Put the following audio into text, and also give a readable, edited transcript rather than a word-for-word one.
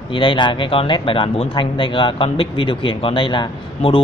Thì đây là cái con led bảy đoạn 4 thanh, đây là con bích vi điều khiển, còn đây là module.